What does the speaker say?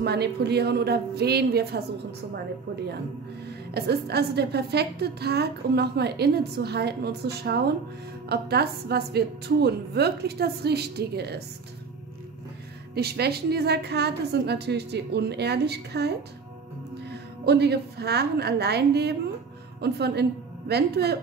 Manipulieren oder wen wir versuchen zu manipulieren. Es ist also der perfekte Tag, um nochmal innezuhalten und zu schauen, ob das, was wir tun, wirklich das Richtige ist. Die Schwächen dieser Karte sind natürlich die Unehrlichkeit und die Gefahren Alleinleben und von eventuell